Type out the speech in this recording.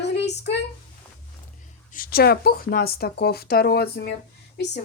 Англійський. Ще пухнаста кофта, розмір.